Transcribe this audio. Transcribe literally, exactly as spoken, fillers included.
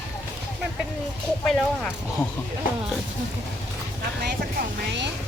มันเป็นคุกไปแล้วอะค่ะ รับไหมสักกล่องไหม